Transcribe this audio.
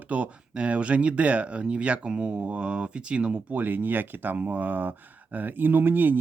Тобто вже ніде, ні в якому офіційному полі ніякі там иномнения.